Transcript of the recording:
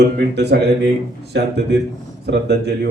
2 मिनिटं सगळ्यांनी शांततेत श्रद्धांजली.